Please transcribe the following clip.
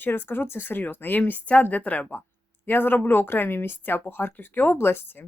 Ще раз кажу, це серйозно. Є місця, де треба. Я зроблю окремі місця по Харківській області.